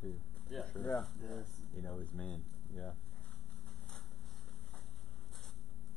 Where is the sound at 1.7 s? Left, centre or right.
Left.